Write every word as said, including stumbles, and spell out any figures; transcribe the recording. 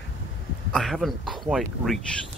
I haven't quite reached